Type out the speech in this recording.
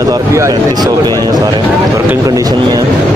3500 के हैं सारे, वर्किंग कंडीशन में है।